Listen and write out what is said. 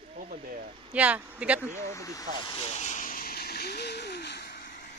Over there. Yeah, they got They already cut. Yeah.